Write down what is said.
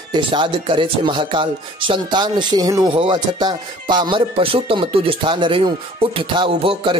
એ સાદ કરે છે મહાકાલ. સંતાન સિંહનું હોવા છતાં પામર પશુતમ તુજ સ્થાન રહ્યું. ઉઠ થા, ઊભો કર.